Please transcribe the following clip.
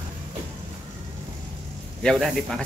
Ya udah, Dip, makasih.